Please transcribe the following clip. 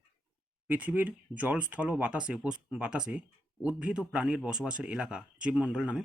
পৃথিবীর জল, স্থল ও বাতাসে উদ্ভিদ ও প্রাণীর বসবাসের এলাকা জীবমণ্ডল নামে।